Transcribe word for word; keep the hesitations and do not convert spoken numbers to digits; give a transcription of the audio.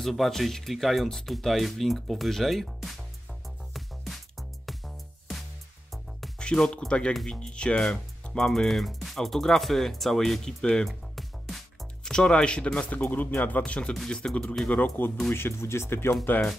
Zobaczyć, klikając tutaj w link powyżej. W środku, tak jak widzicie, mamy autografy całej ekipy. Wczoraj, siedemnastego grudnia dwa tysiące dwudziestego drugiego roku, odbyły się dwudzieste piąte.